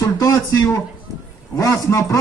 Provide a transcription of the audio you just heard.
Консультацію вас направ.